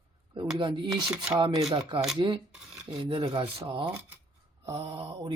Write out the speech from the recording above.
우리가 이제 24m까지 내려가서 우리.